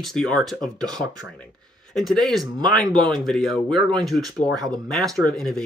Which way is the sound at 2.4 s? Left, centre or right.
Centre.